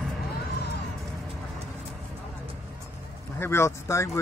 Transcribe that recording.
Here we are today.